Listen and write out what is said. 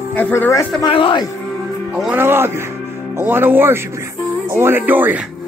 And for the rest of my life, I want to love you. I want to worship you. I want to adore you.